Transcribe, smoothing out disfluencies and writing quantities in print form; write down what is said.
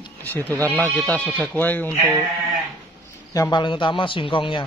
Di situ karena kita sudah kuai untuk yang paling utama singkongnya.